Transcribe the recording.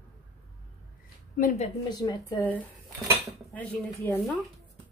من بعد ما جمعت العجينة ديالنا.